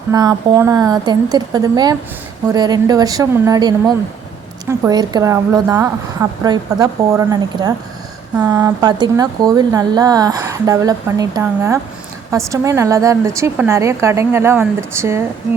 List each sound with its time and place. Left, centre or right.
0.1 s speech: centre